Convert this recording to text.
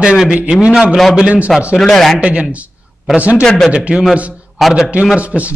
They may be immunoglobulins or cellular antigens presented by the tumors or the tumor specific.